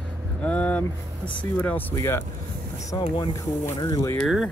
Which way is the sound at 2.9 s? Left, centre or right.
Left.